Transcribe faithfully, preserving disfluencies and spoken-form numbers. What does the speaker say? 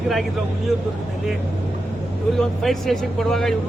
ಆಗಿದ್ರು ಹುಲಿಯೂರು ದುರ್ಗದಲ್ಲಿ. ಇವರಿಗೆ ಒಂದು ಫೈರ್ ಸ್ಟೇಷನ್ ಕೊಡುವಾಗ ಇವ್ರು.